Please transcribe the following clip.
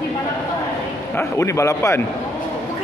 Ha? Oh, ni balapan.